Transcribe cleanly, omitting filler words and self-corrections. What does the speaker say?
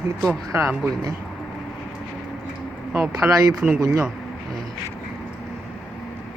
이게 또 잘 안 보이네. 바람이 부는군요. 예.